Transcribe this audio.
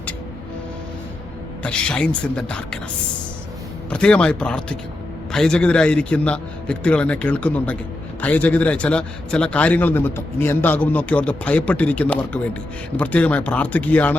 That shines in the darkness. പ്രത്യേകമായി പ്രാർത്ഥിക്കുന്നു. ഭയചകിതരായിരിക്കുന്ന വ്യക്തികൾ എന്നെ കേൾക്കുന്നുണ്ടെങ്കിൽ, ഭയചകിതരായി ചില ചില കാര്യങ്ങൾ നിമിത്തം ഇനി എന്താകുമെന്നൊക്കെ ഓർത്ത് ഭയപ്പെട്ടിരിക്കുന്നവർക്ക് വേണ്ടി പ്രത്യേകമായി പ്രാർത്ഥിക്കുകയാണ്.